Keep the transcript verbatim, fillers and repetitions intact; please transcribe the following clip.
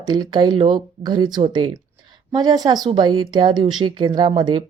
काही लोक घरीच होते. माझ्या सासूबाई त्या दिवशी केंद्रामध्ये.